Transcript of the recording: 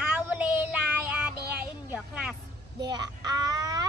How many lines are there in your class? There are.